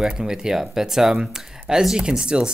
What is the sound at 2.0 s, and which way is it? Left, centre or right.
Speech, right.